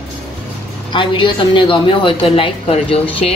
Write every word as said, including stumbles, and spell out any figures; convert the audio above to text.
આ વિડીયો તમને ગમ્યો હોય તો લાઈક કરજો, શેર.